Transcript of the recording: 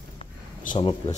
Sampela.